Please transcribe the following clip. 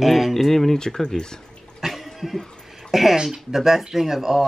You didn't even eat your cookies. And the best thing of all.